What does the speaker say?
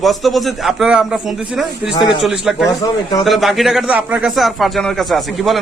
বস তো বলছে আপনারা, আমরা ফোন দিছি না 30 থেকে 40 লাখ টাকা, তাহলে বাকি টাকাটা তো আপনার কাছে আর ফারজানার কাছে আছে, কি বলেন?